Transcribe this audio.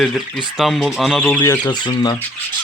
İstanbul Anadolu yakasından.